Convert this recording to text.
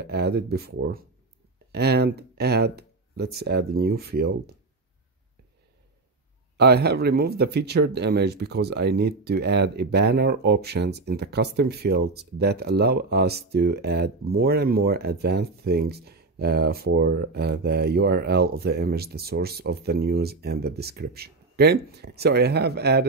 Added before, and let's add a new field. I have removed the featured image because I need to add a banner options in the custom fields that allow us to add more and more advanced things for the URL of the image, the source of the news, and the description. Okay, so I have added.